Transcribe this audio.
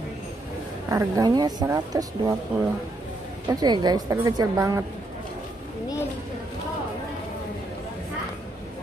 Harganya 120. Kecil ya guys, tapi kecil banget.